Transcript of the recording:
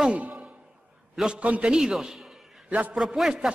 Los contenidos, las propuestas.